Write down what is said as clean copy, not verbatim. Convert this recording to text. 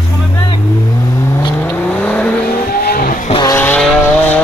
Coming back.